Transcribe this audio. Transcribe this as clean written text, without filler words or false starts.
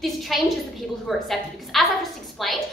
This changes the people who are accepted because, as I've just explained,